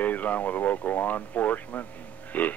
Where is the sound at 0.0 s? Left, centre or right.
Left.